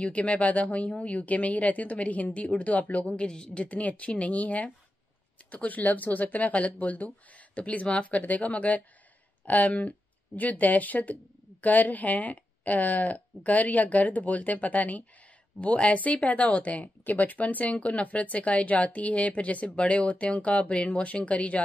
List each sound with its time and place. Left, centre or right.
0.0 s speech: left
3.1 s a woman's voice: left
3.5 s speech: left